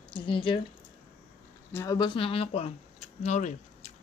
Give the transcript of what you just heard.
Ginger. Naubos na ano ko ah. Nori.